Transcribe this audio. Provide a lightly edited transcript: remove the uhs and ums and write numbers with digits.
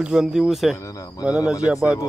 ژوندي اوسئ. مننه جی، آباد.